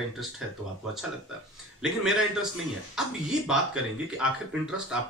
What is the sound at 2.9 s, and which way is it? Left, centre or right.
Speech, centre.